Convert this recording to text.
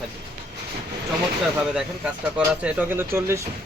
থাকবে। চমৎকার ভাবে দেখেন কাজটা করা আছে। এটাও কিন্তু 40।